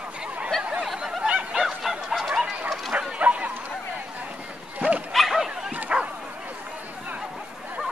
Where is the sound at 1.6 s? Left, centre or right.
Centre.